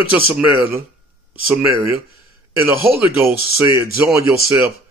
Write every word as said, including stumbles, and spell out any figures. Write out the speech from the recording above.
To Samaria, Samaria, and the Holy Ghost said, join yourself.